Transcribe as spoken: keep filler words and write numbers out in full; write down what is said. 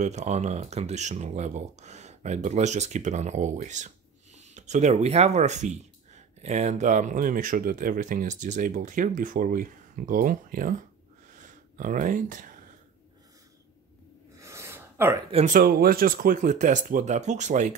It on a conditional level, right? But let's just keep it on always. So there we have our fee. And um, let me make sure that everything is disabled here before we go. Yeah. All right. All right. And so let's just quickly test what that looks like.